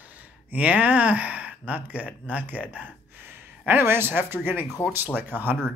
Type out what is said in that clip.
Yeah, not good, not good. Anyways, after getting quotes like 100.